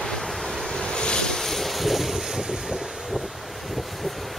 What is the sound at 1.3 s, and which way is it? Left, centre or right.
Vehicle, centre.